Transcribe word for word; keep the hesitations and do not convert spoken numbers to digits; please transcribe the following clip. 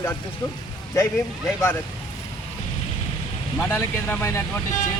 అర్పిస్తూ జై భీమ్, జై భారత్. మండల కేంద్రమైనటువంటి.